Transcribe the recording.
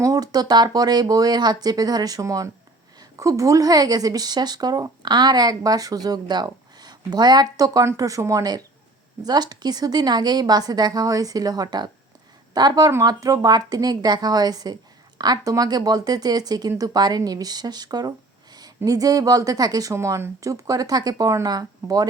মুহূর্ত, তারপরে বউয়ের হাত চেপে ধরে সুমন। খুব ভুল হয়ে গেছে, বিশ্বাস করো, আর একবার সুযোগ দাও। ভয়ার্ত কণ্ঠ সুমনের। জাস্ট কিছুদিন আগেই বাসে দেখা হয়েছিল হঠাৎ, তারপর মাত্র বার তিনেক দেখা হয়েছে। আর তোমাকে বলতে চেয়েছি কিন্তু পারিনি, বিশ্বাস করো। নিজেই বলতে থাকে সুমন। চুপ করে থাকে পর্ণা। বরের।